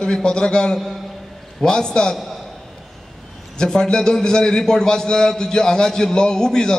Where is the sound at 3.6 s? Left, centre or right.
Centre.